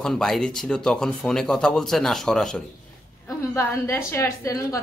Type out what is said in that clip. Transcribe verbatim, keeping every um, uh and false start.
বাইরে ছিল তখন ফোনে কথা বলছে না সরাসরি? দেশে আসছেন।